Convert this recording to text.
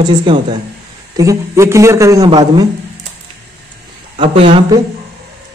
चीज़ क्या होता है, ठीक है, ये क्लियर करेंगे बाद में। आपको यहाँ पे।